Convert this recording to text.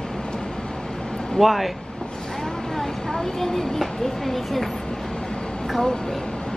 Why? I don't know. It's probably going to be different because COVID.